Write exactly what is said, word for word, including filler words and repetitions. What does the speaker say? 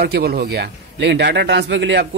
Cable हो गया। लेकिन डाटा ट्रांसफर के लिए आपको।